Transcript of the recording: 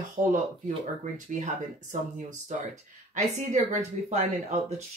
Whole lot of you are going to be having some new start. I see they're going to be finding out the